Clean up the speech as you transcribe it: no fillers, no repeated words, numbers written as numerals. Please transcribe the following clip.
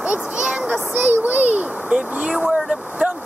It's in the seaweed. If you were to dunk